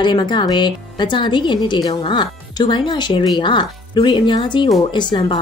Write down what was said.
ဒါတင်မကပဲမကြာသေးခင်နှစ်တွေတုန်းကဒူဘိုင်းကရဲတွေကလူတွေအများကြီးကိုအစ္စလမ်ဘာ